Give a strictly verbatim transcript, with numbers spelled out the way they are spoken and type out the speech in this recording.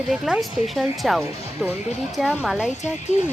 দেখলাম স্পেশাল চাও, তন্দুরি চা, মালাই চা, কি।